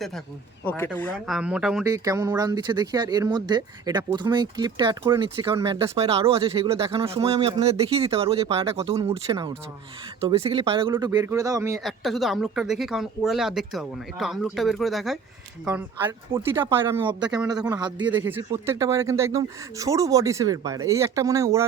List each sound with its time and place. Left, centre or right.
0.6 s speech: centre
11.8 s speech: centre